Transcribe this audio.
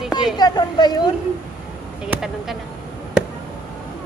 Ay, ganun ba yun? Sige, tanong ka na.